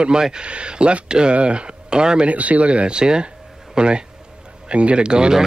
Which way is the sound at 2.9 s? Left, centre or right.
Right.